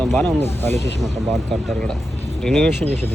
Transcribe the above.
బాగానే ఉంది railway station మాత్రం, బాగా కడతారు కూడా, రెనోవేషన్ చేసేది.